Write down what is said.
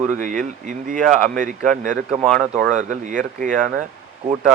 கூறுகையில், India America நெருக்கமான தோழர்கள், இயற்கையான கூட்டாளிகள்.